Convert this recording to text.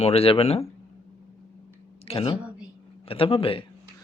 মরে যাবে না কেন? ব্যথা পাবে?